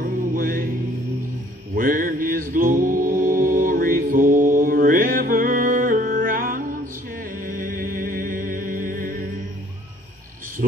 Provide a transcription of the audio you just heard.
Away, where His glory forever I'll share. So.